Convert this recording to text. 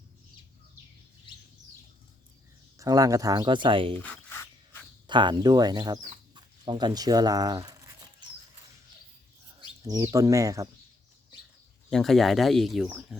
ข้างล่างกระถางก็ใส่ ถ่านด้วยนะครับ ป้องกันเชื้อรา อันนี้ต้นแม่ครับ ยังขยายได้อีกอยู่นะ